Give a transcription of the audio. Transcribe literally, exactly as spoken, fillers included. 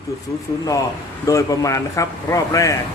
ศูนย์ศูนย์ น โดยประมาณนะครับ รอบแรก